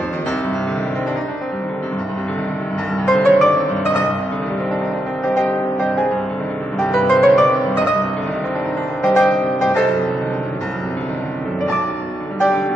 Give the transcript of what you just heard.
(no speech)